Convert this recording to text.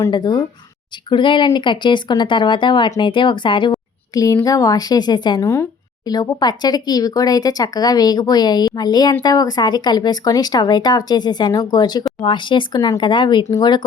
ఉండదు. చిక్కుడుకాయలన్నీ కట్ చేసుకున్న తర్వాత వాటిని అయితే ఒకసారి క్లీన్గా వాష్ చేసేసాను. ఈలోపు పచ్చడికి ఇవి కూడా అయితే చక్కగా వేగిపోయాయి. మళ్ళీ అంతా ఒకసారి కలిపేసుకొని స్టవ్ అయితే ఆఫ్ చేసేసాను. గోరుచిక్కుడు వాష్ చేసుకున్నాను కదా, వీటిని కూడా.